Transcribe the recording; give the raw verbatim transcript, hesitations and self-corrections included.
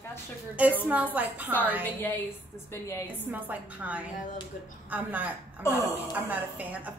Got sugar. It smells like pine. Sorry, beignets. This beignets. It smells like pine. I love good pine. I'm not. I'm not. A, I'm not a fan of